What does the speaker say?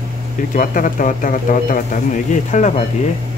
이렇게 왔다 갔다 왔다 갔다 왔다 갔다 하면 이게 탈라바디에.